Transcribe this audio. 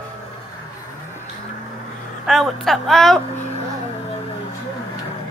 What's up?